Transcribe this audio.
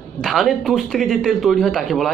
ধানের তুষ থেকে যে তেল তৈরি হয় তাকে বলা হয়।